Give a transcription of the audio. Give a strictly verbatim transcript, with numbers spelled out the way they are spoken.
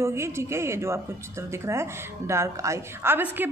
होगी, ठीक है। ये जो आपको चित्र दिख रहा है डार्क आई। अब इसके।